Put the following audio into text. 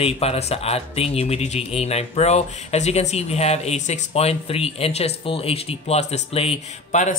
Para sa ating Umidigi A9 Pro. As you can see, we have a 6.3 inches Full HD Plus display para